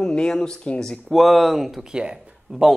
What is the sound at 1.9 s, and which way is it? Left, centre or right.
Speech, centre.